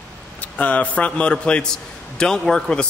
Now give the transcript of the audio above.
Front motor plates don't work with a